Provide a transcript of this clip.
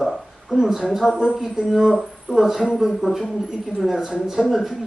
그러면 생사가 없기 때문에 또 생도 있고 죽음도 있기 때문에 생을 죽일.